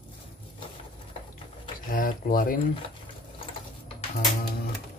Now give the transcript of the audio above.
Saya keluarin.